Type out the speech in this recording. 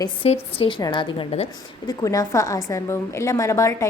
Desert സ്റ്റേഷനാണ് ആദ്യം കണ്ടത്. ഇത് കുനാഫ ആസാമും എല്ലാം മലബാർ.